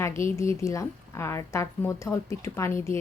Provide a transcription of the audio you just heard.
আগেই দিয়ে দিলাম। আর তার মধ্যে অল্প একটু পানি দিয়ে।